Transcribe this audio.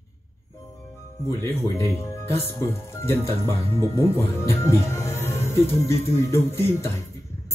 Mùa lễ hội này, Casper dành tặng bạn một món quà đặc biệt. Cây thông bia tươi đầu tiên tại.